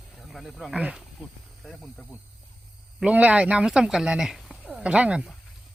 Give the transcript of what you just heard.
เดี๋ยวกันเลยพี่น้องเด้อพุ่นไปพุ่นไปพุ่น ลงเลยไอ้น้ำมันซ้ำกันแล้วเนี่ยกับทางกัน